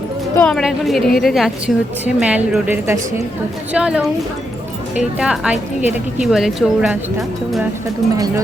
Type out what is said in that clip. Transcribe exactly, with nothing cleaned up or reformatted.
তো আমরা এখন হেঁটে হেঁটে যাচ্ছি হচ্ছে ম্যাল রোডের কাছে। তো চলো, এইটা I think এটাকে কি বলে, চৌরাস্তা, চৌরাস্তা টু ম্যাল রোড।